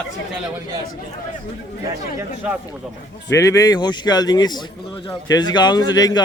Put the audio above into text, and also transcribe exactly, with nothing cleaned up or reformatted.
Telefon gelsin. Gerçekten sağ o zaman. Veli Bey, hoş geldiniz. Hoş bulduk hocam. Tezgahınız rengarenk.